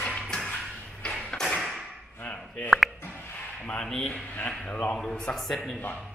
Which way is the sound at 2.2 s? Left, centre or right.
Left.